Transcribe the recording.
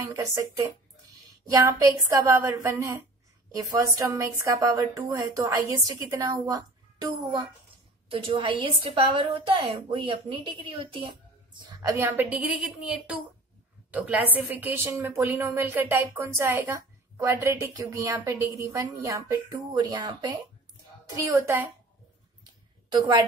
कर सकते हैं। यहाँ पे x का पावर 1 है, ये फर्स्ट टर्म में x का पावर 2 है, तो हाईएस्ट कितना हुआ, 2 हुआ। तो जो हाईएस्ट पावर होता है वही अपनी डिग्री होती है। अब यहाँ पे डिग्री कितनी है, 2, तो क्लासिफिकेशन में पोलिनोमियल का टाइप कौन सा आएगा, क्वाड्रेटिक, क्योंकि यहाँ पे डिग्री 1, यहाँ पे 2 और यहाँ पे 3 होता है। तो।